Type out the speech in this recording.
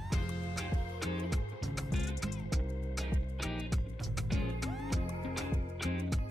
(no speech)